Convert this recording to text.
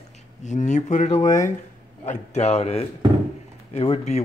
You put it away? I doubt it. It would be